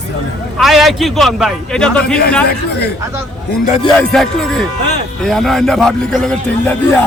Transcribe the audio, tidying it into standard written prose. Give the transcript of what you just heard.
আয় আয়, কি কোন ভাই, এটা তো ঠিক না। হুন্ডা দিয়া আইছে এক লগে। এই আমরা ইন্ডা পাবলিকের লগে টেন্ডা দিয়া।